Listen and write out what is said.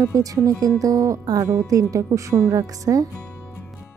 পেছনে কিন্তু আরও তিনটা কুশন রাখছে।